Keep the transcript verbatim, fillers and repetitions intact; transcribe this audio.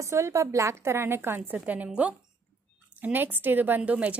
ಸ್ವಲ್ಪ ಬ್ಲ್ಯಾಕ್ ಥರಾನೇ ಕಾಣಿಸುತ್ತೆ ನಿಮಗೂ. ನೆಕ್ಸ್ಟ್ ಇದು ಬಂದು ಮೆಜ.